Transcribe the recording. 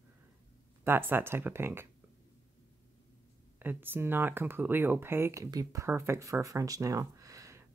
That's that type of pink. It's not completely opaque. It'd be perfect for a French nail.